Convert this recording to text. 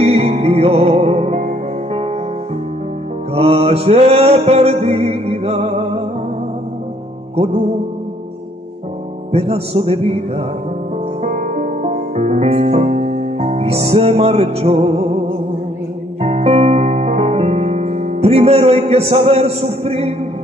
Calle perdida con un pedazo de vida y se marchó. Primero hay que saber sufrir.